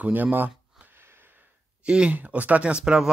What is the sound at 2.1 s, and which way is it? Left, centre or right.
Speech, right.